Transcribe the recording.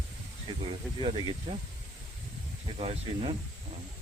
제거를 해줘야 되겠죠? 제거할 수 있는.